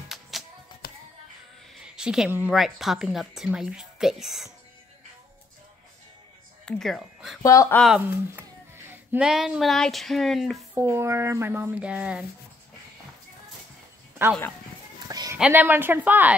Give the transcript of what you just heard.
She came right popping up to my face. Girl. Well, then when I turned 4, my mom and dad, I don't know. And then when I turned 5,